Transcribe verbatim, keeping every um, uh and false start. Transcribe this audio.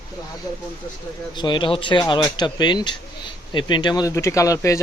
So এটা হচ্ছে আরও একটা প্রিন্ট। এই প্রিন্টের মধ্যে দুটি কালার পেয়ে।